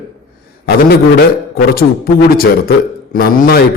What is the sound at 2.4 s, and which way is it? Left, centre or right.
A man's voice, left.